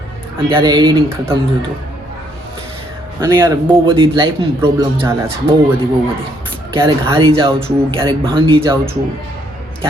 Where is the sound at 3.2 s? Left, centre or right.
Centre.